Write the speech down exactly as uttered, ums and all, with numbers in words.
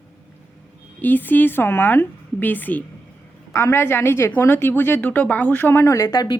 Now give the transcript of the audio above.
EC সমান BC. আমরা জানি যে কোনো ত্রিভুজের দুটো বাহু সমান হলে তার।